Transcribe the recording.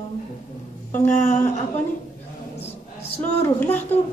Apa ni? Seluruhlah tu.